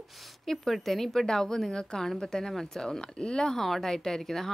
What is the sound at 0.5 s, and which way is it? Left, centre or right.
A woman's voice, centre.